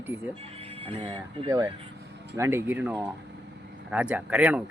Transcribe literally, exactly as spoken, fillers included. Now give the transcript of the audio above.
છે અને શું કહેવાય, ગાંડીગીરનો રાજા ઘરેણું.